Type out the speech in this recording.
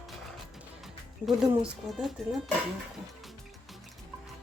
Будемо складати на тарілку.